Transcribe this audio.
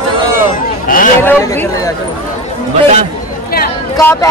ये लोग भी बता। कप।